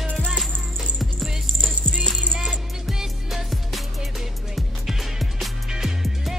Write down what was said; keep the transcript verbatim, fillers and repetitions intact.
Around the Christmas tree, let the Christmas spirit ring.